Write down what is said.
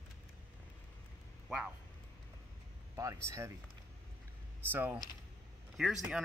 Wow, body's heavy. So here's the